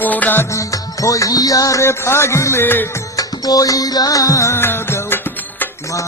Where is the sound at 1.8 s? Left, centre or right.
Left.